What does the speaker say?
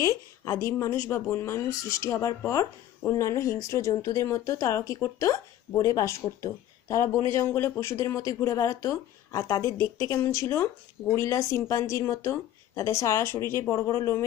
আদিম মানুষ বা বন মানুষ সৃষ্টি হবার পর অন্যান্য হিংস্র জন্তুদের মতো তারাও কী করতো? বনে বাস করতো। তারা বনে জঙ্গলে পশুদের মতো ঘুরে বেড়াতো। আর তাদের দেখতে কেমন ছিল? গরিলা, শিম্পাঞ্জির মতো। তাদের সারা শরীরে বড় বড় লোমের।